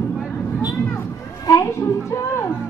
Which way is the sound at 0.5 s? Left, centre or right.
Left.